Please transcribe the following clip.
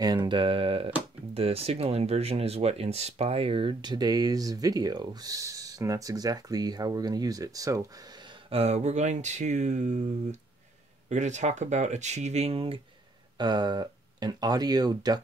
And the signal inversion is what inspired today's video, and that's exactly how we're going to use it. So we're going to talk about achieving an audio ducking.